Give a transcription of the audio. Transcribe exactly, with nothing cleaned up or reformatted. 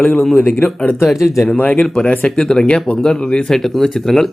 ആളുകളൊന്നുമില്ലെങ്കിലും അടുത്ത ആഴ്ച ജനനായകൻ, പരാശക്തി തുടങ്ങിയ പൊങ്കൽ റിലീസായിട്ട് എത്തുന്ന ചിത്രങ്ങൾ.